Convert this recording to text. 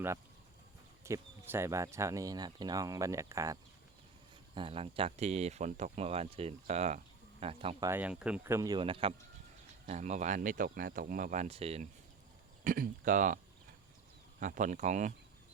ำหรับ คลิปใส่บาตรเช้านี้นะพี่น้องบรรยากาศ หลังจากที่ฝนตกเมื่อวานซืนก็ ท้องฟ้ายังครึมๆอยู่นะครับ เมื่อวานไม่ตกนะตกเมื่อวานซืน ก็ ผลของ